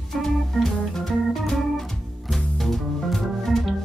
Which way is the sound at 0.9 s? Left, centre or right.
Centre.